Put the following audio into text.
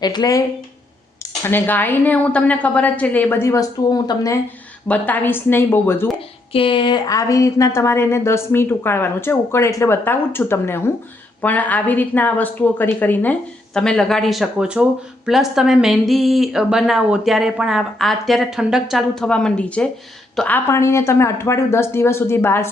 એટલે અને ગાળીને હું તમને ખબર જ છે, એટલે એ બધી વસ્તુઓ હું તમને બતાવીશ નહીં બહુ બધું, કે આવી રીતના તમારે એને 10 મિનિટ ઉકાળવાનું છે. ઉકળે એટલે બતાવું જ છું તમને હું, પણ આવી રીતના આ વસ્તુઓ કરી કરીને તમે લગાડી શકો છો. પ્લસ તમે મહેંદી બનાવો ત્યારે પણ આ અત્યારે ઠંડક ચાલુ થવા માંડી છે, તો આ પાણીને તમે અઠવાડિયું 10 દિવસ સુધી બહાર.